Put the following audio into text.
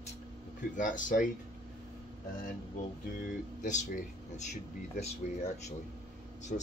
We'll put that side and we'll do this way. It should be this way actually. So